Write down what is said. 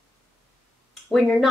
When you're